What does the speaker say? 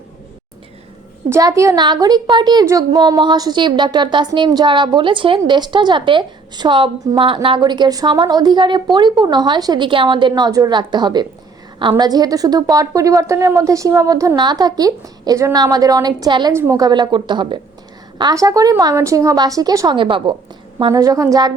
জাতীয় নাগরিক পার্টির যুগ্ম মহাসচিব ডাক্তার তাসনিম জারা বলেছেন, দেশটা যাতে সব নাগরিকের সমান অধিকারে পরিপূর্ণ হয় সেদিকে আমাদের নজর রাখতে হবে। আমরা যেহেতু শুধু পট পরিবর্তনের মধ্যে সীমাবদ্ধ না থাকি, এজন্য আমাদের অনেক চ্যালেঞ্জ মোকাবেলা করতে হবে। আশা করি ময়মনসিংহবাসীকে সঙ্গে পাবো। মানুষ যখন জাগবে।